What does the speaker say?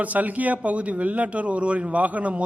சல்கியா பகுதி வெளிநாட்டவர் ஒருவரின் வாகனம்.